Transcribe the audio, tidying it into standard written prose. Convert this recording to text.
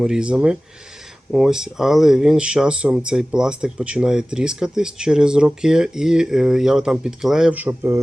Саморізами. Ось, але він з часом, цей пластик, починає тріскатись через роки, і я там підклеїв, щоб